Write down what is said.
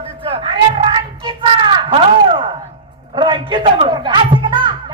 अरे रांकीचा. हा, रांकीचा मग. असं का ना?